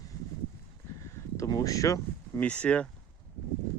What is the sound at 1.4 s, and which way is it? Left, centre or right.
Speech, left.